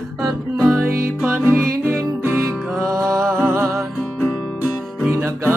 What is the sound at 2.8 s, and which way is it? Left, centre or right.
Music, right.